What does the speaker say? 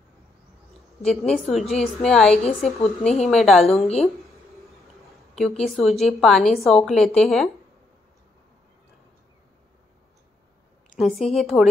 जितनी सूजी इसमें आएगी सिर्फ उतनी ही मैं डालूंगी, क्योंकि सूजी पानी सोख लेते हैं। ऐसी ही थोड़ी।